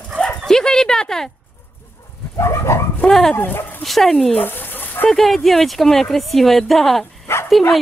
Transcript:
Тихо, ребята! Ладно, Шами, какая девочка моя красивая, да. Ты моя.